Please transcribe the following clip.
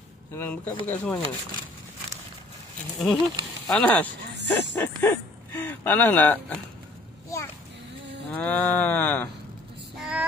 Senang buka-buka semuanya. Panas. Panas nak? Ya. Ah.